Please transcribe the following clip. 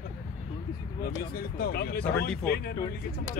Ramesh का कितना हो गया? 74.